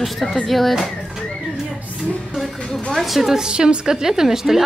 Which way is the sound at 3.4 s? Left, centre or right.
Centre.